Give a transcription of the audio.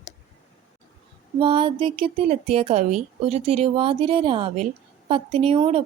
വാർദ്ധക്യത്തിലെത്തിയ കവി ഒരു തിരുവാതിരരാവിൽ പത്നിയോടൊപ്പം.